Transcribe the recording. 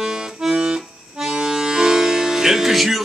Quelques jours.